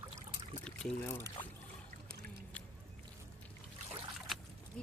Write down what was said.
কিন্তু টেংরা মাছ।